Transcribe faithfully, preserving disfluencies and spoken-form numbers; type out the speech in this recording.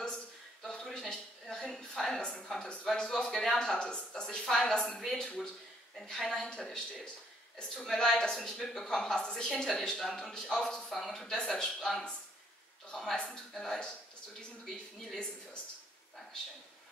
Doch du dich nicht nach hinten fallen lassen konntest, weil du so oft gelernt hattest, dass sich fallen lassen wehtut, wenn keiner hinter dir steht. Es tut mir leid, dass du nicht mitbekommen hast, dass ich hinter dir stand, um dich aufzufangen und du deshalb sprangst. Doch am meisten tut mir leid, dass du diesen Brief nie lesen wirst. Dankeschön.